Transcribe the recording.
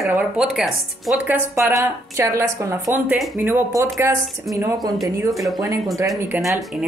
Grabar podcast. Podcast para Charlas con la Fonte. Mi nuevo podcast, mi nuevo contenido que lo pueden encontrar en mi canal en